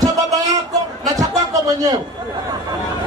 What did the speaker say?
Cha baba yako na cha kwako mwenyewe.